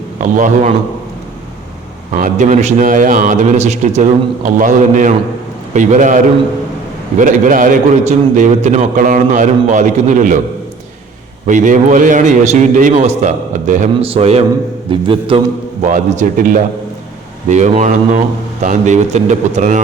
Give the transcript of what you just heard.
അള്ളാഹുവാണ്. ആദ്യ മനുഷ്യനായ ആദമിനെ സൃഷ്ടിച്ചതും അള്ളാഹു തന്നെയാണ്. അപ്പം ഇവരാരെക്കുറിച്ചും ദൈവത്തിന്റെ മക്കളാണെന്ന് ആരും വാദിക്കുന്നില്ലല്ലോ. അപ്പോൾ ഇതേപോലെയാണ് യേശുവിന്റെയും അവസ്ഥ. അദ്ദേഹം സ്വയം ദിവ്യത്വം വാദിച്ചിട്ടില്ല. ദൈവമാണെന്നോ താൻ ദൈവത്തിന്റെ പുത്രനാണെന്നോ.